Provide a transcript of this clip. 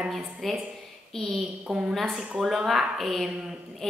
Mi estrés y con una psicóloga he